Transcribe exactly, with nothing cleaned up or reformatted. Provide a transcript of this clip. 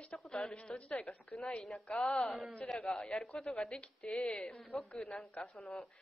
したことある人自体が少ない中、うちらがやることができて、すごくなんかその。